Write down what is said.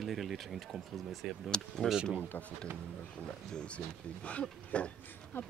Really, really trying to compose myself. Don't push Ndio tu me. Mtafute nyumba kuna je, usimpige.